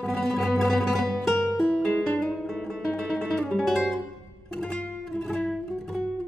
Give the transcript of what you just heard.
(no speech)